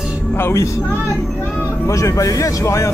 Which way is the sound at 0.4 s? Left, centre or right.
Left.